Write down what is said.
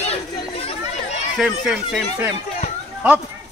Same, same, same, same. Up.